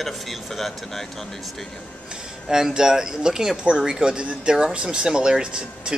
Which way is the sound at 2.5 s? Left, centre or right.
Centre.